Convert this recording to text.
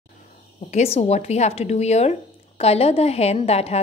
Okay, so what we have to do here? Color the hen that has